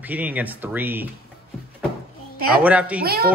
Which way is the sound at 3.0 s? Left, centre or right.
Right.